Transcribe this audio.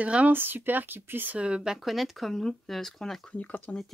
C'est vraiment super qu'ils puissent connaître comme nous ce qu'on a connu quand on était